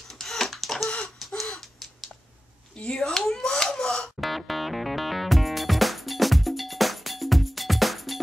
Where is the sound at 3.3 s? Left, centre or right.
Centre.